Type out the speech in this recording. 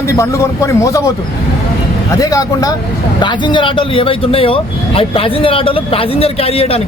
బండ్లు కొనుక్కొని మోసపోతుంది. అదే కాకుండా ప్యాసింజర్ ఆటోలు ఏవైతే ఉన్నాయో అవి ప్యాసింజర్ ఆటోలు ప్యాసింజర్ క్యారీ చేయడానికి.